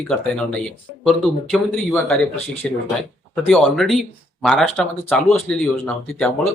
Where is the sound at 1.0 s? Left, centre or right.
Centre.